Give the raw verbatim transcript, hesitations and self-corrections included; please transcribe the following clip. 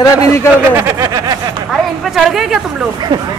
मेरा भी निकल गया। अरे इन पे चढ़ गए क्या तुम लोग?